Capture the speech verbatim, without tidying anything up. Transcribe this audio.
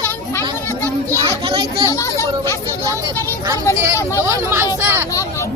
काय करायचं? आमचे दोन माणसं.